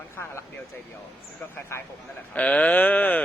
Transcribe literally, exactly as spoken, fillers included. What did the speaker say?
ค่อนข้างรักเดียวใจเดียวซึ่งก็คล้ายๆผมนั่นแหละครับ เออ